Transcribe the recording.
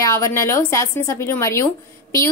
ఆవరణలో శాసనసభ్యులు మరియు